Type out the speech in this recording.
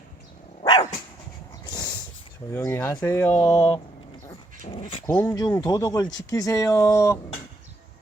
조용히 하세요. 공중 도덕을 지키세요.